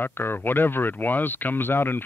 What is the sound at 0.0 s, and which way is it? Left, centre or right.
Speech, left.